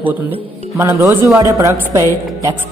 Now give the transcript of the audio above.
పోతుంది. మనం రోజు వాడే ప్రొడక్ట్స్ పై ట్యాక్స్.